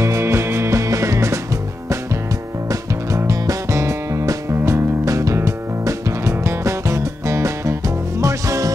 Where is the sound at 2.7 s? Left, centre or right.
Right.